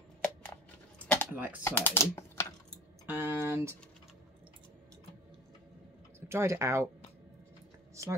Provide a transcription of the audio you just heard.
Like so. And I've dried it out.